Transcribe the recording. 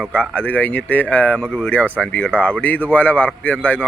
നോക്കാം. അത് കഴിഞ്ഞിട്ട് നമുക്ക് വീഡിയോ അവസാനിപ്പിക്കാം കേട്ടോ. അവിടെ ഇതുപോലെ വർക്ക് എന്തായിരുന്നു.